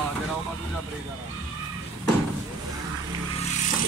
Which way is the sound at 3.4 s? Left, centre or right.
Left.